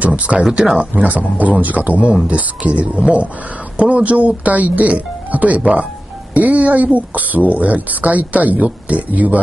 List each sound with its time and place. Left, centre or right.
0.0 s speech: right
6.3 s speech: right